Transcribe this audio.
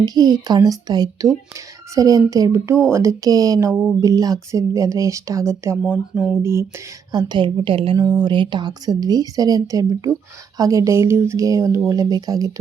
ಕಾಣಿಸ್ತಾ ಇತ್ತು. ಸರಿ ಅಂತ ಹೇಳ್ಬಿಟ್ಟು ಅದಕ್ಕೆ ನಾವು ಬಿಲ್ ಹಾಕ್ಸಿದ್ವಿ. ಅಂದರೆ ಎಷ್ಟಾಗುತ್ತೆ ಅಮೌಂಟ್ ನೋಡಿ ಅಂತ ಹೇಳ್ಬಿಟ್ಟು ಎಲ್ಲನೂ ರೇಟ್ ಹಾಕ್ಸಿದ್ವಿ. ಸರಿ ಅಂತ ಹೇಳ್ಬಿಟ್ಟು ಹಾಗೆ ಡೈಲಿ ಯೂಸ್ಗೆ ಒಂದು ಓಲೆ ಬೇಕಾಗಿತ್ತು.